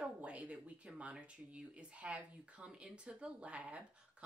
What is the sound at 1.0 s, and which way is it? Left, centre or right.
Speech, right.